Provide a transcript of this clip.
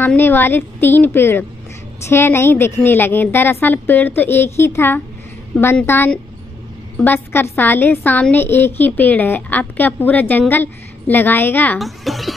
सामने वाले तीन पेड़ छह नहीं दिखने लगे। दरअसल पेड़ तो एक ही था। बंतान, बस कर साले, सामने एक ही पेड़ है, अब क्या पूरा जंगल लगाएगा।